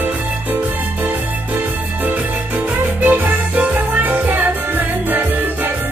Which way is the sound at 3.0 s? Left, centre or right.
Right.